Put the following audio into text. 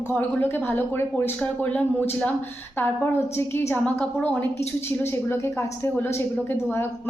ঘরগুলোকে ভালো করে পরিষ্কার করলাম, মুছলাম। তারপর হচ্ছে কি জামা কাপড়ও অনেক কিছু ছিল, সেগুলোকে কাচতে হলো, সেগুলোকে ধোয়া।